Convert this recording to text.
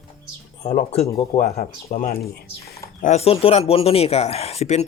รอบครึ่งกว่าๆครับประมาณนี้ ส่วนตัวด้านบนตัวนี้ก็สิเป็น